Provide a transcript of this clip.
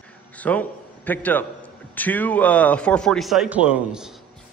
So, picked up two 440 Cyclones.